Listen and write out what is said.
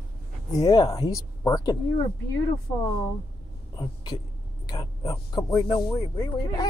Yeah, he's barking. You are beautiful. Okay. God, oh, come, wait, no, wait, wait, wait.